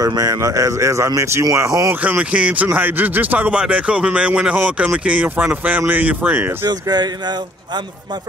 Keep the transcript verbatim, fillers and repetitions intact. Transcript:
Man, uh, as, as I mentioned, you won Homecoming King tonight. Just, just talk about that, Kobe, man, winning Homecoming King in front of family and your friends. It feels great, you know. I'm my